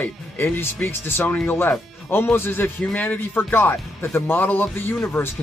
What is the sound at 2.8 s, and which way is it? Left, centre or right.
Speech, left.